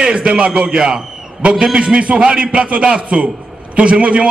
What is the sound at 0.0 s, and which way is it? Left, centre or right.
A man's voice, right.